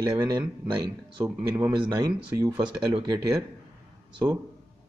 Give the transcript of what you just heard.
11 and 9. So minimum is 9. So you first allocate here. So